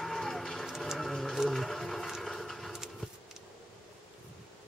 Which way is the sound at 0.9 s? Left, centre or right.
Centre.